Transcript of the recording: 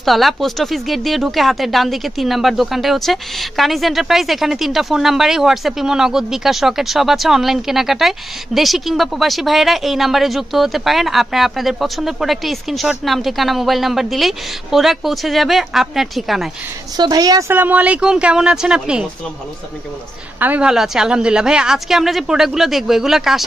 তলা post office gate দিয়ে ঢুকে হাতের ডান দিকে 3 নাম্বার দোকানটাই হচ্ছে কানিজ এন্টারপ্রাইজ। এখানে তিনটা ফোন নাম্বারেই হোয়াটসঅ্যাপ, ইমো, নগদ, বিকাশ, রকেট সব আছে। অনলাইন কেনাকাটায় দেশি কিংবা প্রবাসী ভাইয়েরা এই নাম্বারে যুক্ত হতে পারেন। আপনারা আপনাদের পছন্দের প্রোডাক্টের স্ক্রিনশট, নাম, ঠিকানা, মোবাইল নাম্বার দিলেই প্রোডাক্ট পৌঁছে যাবে আপনার ঠিকানায়। সো ভাইয়া আসসালামু আলাইকুম, কেমন আছেন আপনি? ভালো আছি, আপনি কেমন আছেন? আমি ভালো আছি আলহামদুলিল্লাহ। ভাইয়া আজকে আমরা যে প্রোডাক্টগুলো দেখবো এগুলো কার